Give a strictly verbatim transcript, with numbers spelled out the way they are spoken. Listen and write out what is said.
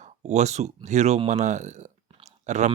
Vasu hero మన రమ్.